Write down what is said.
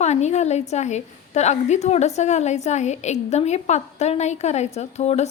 पाणी घालायचं आहे, तर अगदी थोडंसं घालायचं आहे, एकदम हे पातळ नाही करायचं, थोडंसं.